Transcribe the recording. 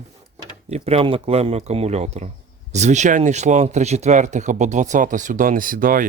І прямо на клеми акумулятора. Звичайний шланг 3 четвертих або 20 сюди не сідає.